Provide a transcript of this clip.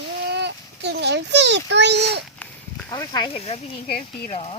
กิน FC ตุย เอาไปขายเห็นแล้วพี่กิน KFC เหรอ